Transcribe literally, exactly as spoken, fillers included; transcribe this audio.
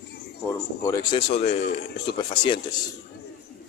Por, por exceso de estupefacientes.